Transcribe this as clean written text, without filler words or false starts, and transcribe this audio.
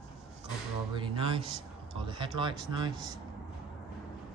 Overall really nice. All the headlights nice.